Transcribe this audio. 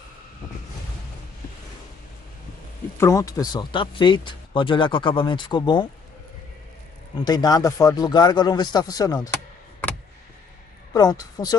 E pronto, pessoal, tá feito. Pode olhar que o acabamento ficou bom. Não tem nada fora do lugar, agora vamos ver se tá funcionando. Pronto, funcionou.